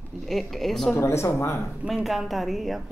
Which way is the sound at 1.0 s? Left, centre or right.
Left.